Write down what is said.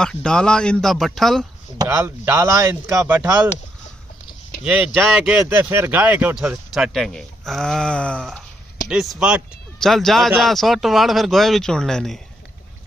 डाला इन दा बट्ठल। डाला इनका बठल, ये जाएंगे तो फिर गाय को सटेंगे। हाँ। This what. चल जा जा, सुट वड़, फिर गोहे भी चुन लेनी।